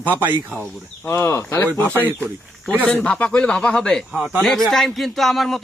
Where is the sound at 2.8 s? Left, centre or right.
Centre.